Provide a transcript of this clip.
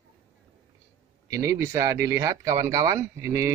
Ini bisa dilihat kawan-kawan, ini